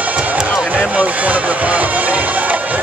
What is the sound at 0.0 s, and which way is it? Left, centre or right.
Music, right.